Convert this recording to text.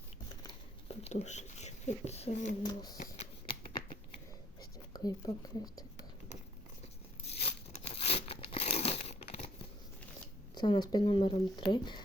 Подушечки. Це у нас ось такий пакетик. Це у нас під номером 3.